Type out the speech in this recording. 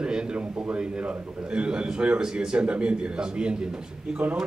Entre un poco de dinero a la cooperativa. El usuario residencial también tiene eso. También tiene eso. Y con obra.